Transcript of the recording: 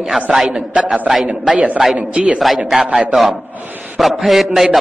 អាស្រ័យនឹងទឹក អាស្រ័យនឹងដី អាស្រ័យនឹងជី អាស្រ័យនឹងការថែទាំ។ ប្រភេទនៃ